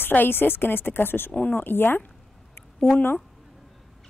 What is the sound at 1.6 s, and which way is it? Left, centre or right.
Speech, left.